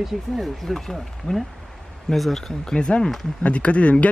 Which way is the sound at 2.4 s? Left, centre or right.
Centre.